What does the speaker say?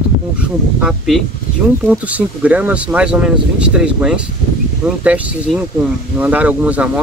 Com chumbo AP de 1,5 gramas, mais ou menos 23 grains. Um testezinho com mandar algumas amostras.